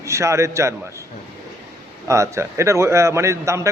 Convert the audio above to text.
4.5 মাস। আচ্ছা, এটার মানে দামটা?